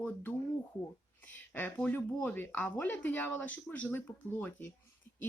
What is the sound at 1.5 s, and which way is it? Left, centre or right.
Speech, left.